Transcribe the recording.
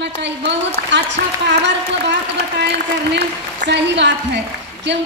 चाहिए। बहुत अच्छा पावर को बात बताएं सर ने, सही बात है। क्यों?